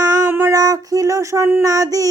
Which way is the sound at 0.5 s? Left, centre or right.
Right.